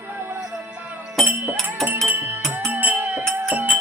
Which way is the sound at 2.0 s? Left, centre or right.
Right.